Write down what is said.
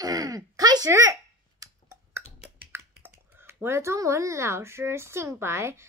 开始。我的中文老师姓白。